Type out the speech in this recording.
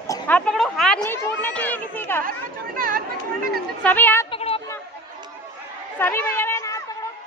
हाथ पकड़ो, हाथ नहीं छूटना चाहिए किसी का। सभी हाथ पकड़ो अपना, सभी भैया बहन हाथ पकड़ो।